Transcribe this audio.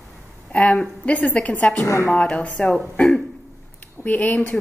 This is the conceptual model. So we aim to